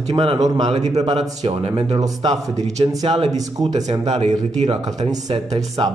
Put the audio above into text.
Settimana normale di preparazione, mentre lo staff dirigenziale discute se andare in ritiro a Caltanissetta il sabato.